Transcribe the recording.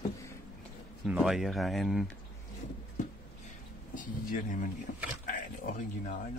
Neue rein. Hier nehmen wir eine Original.